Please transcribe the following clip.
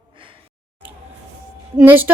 Next.